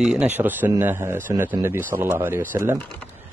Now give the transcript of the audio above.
نشر السنة، سنة النبي صلى الله عليه وسلم.